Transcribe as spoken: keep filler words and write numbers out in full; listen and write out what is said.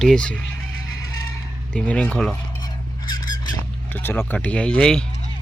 છે, ધીમે રહીને ખોલો. તો ચલો, કઢી આવી જાય.